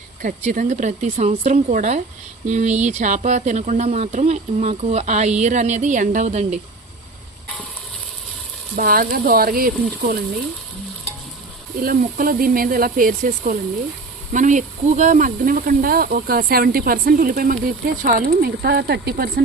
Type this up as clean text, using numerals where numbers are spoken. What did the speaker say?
ఖచ్చితంగా ప్రతి సంవత్సరం కూడా ఈ చేప తినకుండా మాత్రం మాకు ఆ ఇయర్ అనేది ఎండ్ అవ్వదండి. బాగా దోరగా వేపించుకోవాలండి. ఇలా ముక్కలు దీని మీద ఇలా పేరు చేసుకోవాలండి. మనం ఎక్కువగా మగ్గనివ్వకుండా ఒక 70% ఉల్లిపాయ మగ్గితే చాలు, మిగతా 30%